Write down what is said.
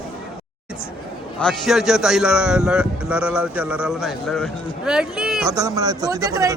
अक्षरच्या ताई लढाला, त्या लढाला नाही. रडली. थांब, थांब, मला बहुतेक.